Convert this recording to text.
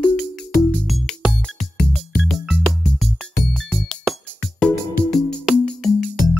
(no speech)